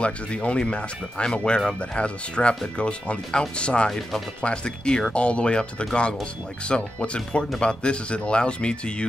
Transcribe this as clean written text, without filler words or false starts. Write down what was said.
Is the only mask that I'm aware of that has a strap that goes on the outside of the plastic ear all the way up to the goggles, like so. What's important about this is it allows me to use